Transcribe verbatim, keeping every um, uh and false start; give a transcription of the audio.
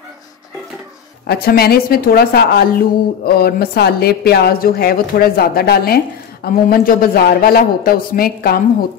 अच्छा, मैंने इसमें थोड़ा सा आलू और मसाले प्याज जो है वो थोड़ा ज़्यादा डाले हैं। अमूमन जो बाज़ार वाला होता है उसमें कम हो।